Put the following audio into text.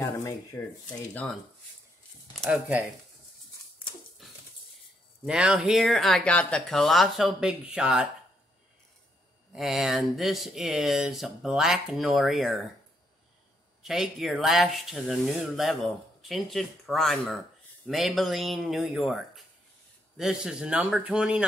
Gotta make sure it stays on. Okay. Now here I got the Colossal Big Shot. And this is Black Noir. Take your lash to the new level. Tinted Primer. Maybelline, New York. This is number 29.